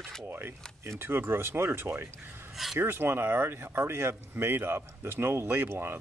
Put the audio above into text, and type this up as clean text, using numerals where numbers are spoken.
Toy into a gross motor toy. Here's one I already have made up. There's no label on it.